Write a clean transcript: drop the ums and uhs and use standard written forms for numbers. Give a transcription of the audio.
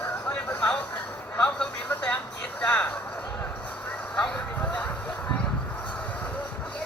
ไม่ได้เพิ่นเหมาเครื่องบินมาแต่อังกฤษจ้า เหมาเครื่องบินมาแต่อังกฤษ.